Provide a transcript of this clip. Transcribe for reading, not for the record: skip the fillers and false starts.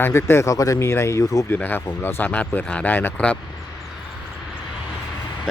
ช้างแทรกเตอร์เขาก็จะมีใน YouTube อยู่นะครับผมเราสามารถเปิดหาได้นะครับ